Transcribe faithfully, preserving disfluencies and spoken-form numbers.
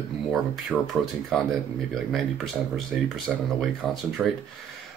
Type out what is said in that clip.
More of a pure protein content, maybe like ninety percent versus eighty percent in a whey concentrate.